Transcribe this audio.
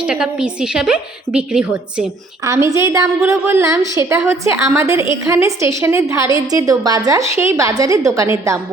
টাকা পিস হিসাবে বিক্রি হচ্ছে। আমি যেই দামগুলো বললাম সেটা হচ্ছে আমাদের এখানে স্টেশনের ধারের যে বাজার, সেই বাজারের দোকানের দাম।